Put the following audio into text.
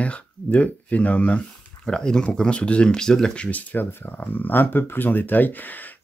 De Venom. Voilà, et donc on commence le deuxième épisode, là que je vais essayer de faire un peu plus en détail.